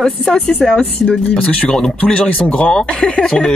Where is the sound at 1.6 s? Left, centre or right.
Centre.